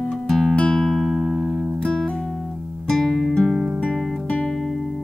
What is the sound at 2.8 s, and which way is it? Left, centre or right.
Music, centre.